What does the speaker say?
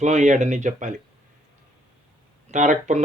అయ్యాడని చెప్పాలి. తారక్.